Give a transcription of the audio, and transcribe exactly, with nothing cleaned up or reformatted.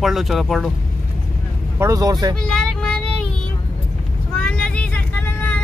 पढ़ लो, चलो पढ़ लो, पढ़ो जोर से। बिस्मिल्लाहिर्रहमानिर्रहीम। सुब्हानल्लज़ी सख़्ख़र।